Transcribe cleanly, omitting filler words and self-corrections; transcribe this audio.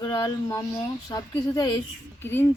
Role, momo সব কিছুতে এই গ্রিন।